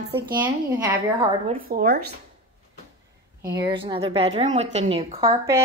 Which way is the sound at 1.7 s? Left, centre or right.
Right.